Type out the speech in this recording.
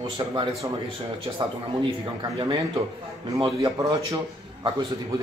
Osservare insomma che c'è stata una modifica, un cambiamento nel modo di approccio a questo tipo di